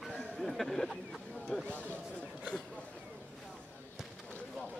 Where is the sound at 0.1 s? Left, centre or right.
Centre.